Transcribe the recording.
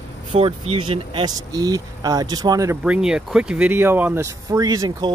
Ford Fusion SE. Just wanted to bring you a quick video on this freezing cold.